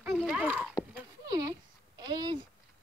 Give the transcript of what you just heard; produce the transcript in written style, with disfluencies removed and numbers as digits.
The Phoenix is.